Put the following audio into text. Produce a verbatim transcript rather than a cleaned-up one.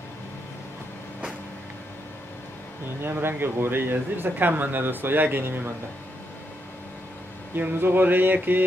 این هم رنگ غوره ای از این کم مانده دوستا، یک نیمی مانده. این موضوع غوره ایه که.